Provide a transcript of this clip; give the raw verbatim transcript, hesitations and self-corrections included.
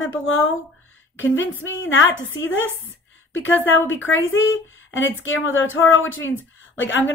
Below, convince me not to see this, because that would be crazy. And it's Guillermo del Toro, which means like I'm gonna